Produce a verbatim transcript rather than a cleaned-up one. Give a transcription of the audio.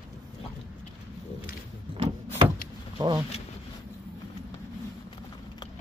Hold on.